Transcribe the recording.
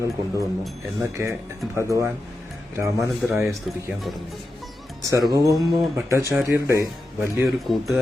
കൊണ്ടുവന്നു എന്നൊക്കെ ഭഗവാൻ രാമാനന്ദരായ സ്തുതിക്കാൻ തുടങ്ങി. സർവഭൗമ ഭട്ടാചാര്യരുടെ വലിയൊരു.